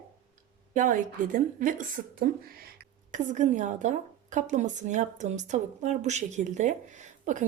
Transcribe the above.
Yağ ekledim ve ısıttım. Kızgın yağda kaplamasını yaptığımız tavuklar bu şekilde. Bakın.